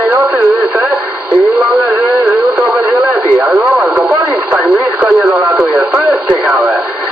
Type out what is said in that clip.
Nocy życzę i mam nadzieję, że jutro będzie lepiej. Ale zobacz, do Polic tak blisko nie dolatujesz, to jest ciekawe.